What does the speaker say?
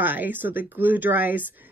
So the glue dries.